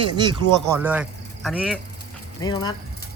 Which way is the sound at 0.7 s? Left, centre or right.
Centre.